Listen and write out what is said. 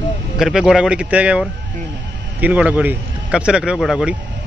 घर पे घोड़ा घोड़ी कितने गए? और तीन घोड़ा घोड़ी। कब से रख रहे हो घोड़ा घोड़ी?